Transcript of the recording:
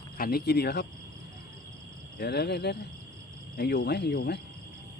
คันนี้กินอีกแล้วครับ เดี๋ยวเดี๋ยวเดี๋ยวเดี๋ยว ยังอยู่ไหมยังอยู่ไหม